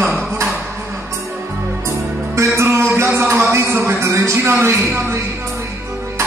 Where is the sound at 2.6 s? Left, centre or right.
Right.